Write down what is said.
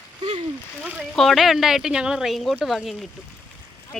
കുടയുണ്ടായിട്ട് ഞങ്ങൾ റെയിൻകോട്ട് വാങ്ങിയും കിട്ടും.